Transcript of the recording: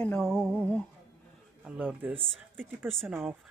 I love this. 50% off.